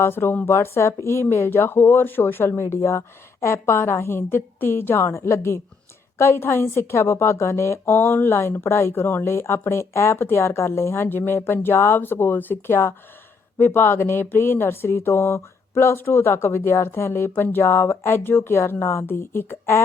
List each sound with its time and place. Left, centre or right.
0.0 s a woman's voice: left